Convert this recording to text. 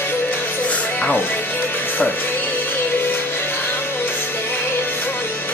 Ow. It hurt.